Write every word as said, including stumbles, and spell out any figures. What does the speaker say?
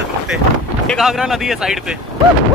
ये घाघरा नदी है साइड पे।